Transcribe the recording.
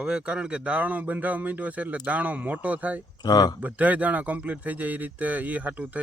હવે કારણ કે દાણો બંધાવા માંડ્યો છે એટલે દાણો મોટો થાય, બધાય દાણા કમ્પ્લીટ થઈ જાય એ રીતે એ હાટું થઈ.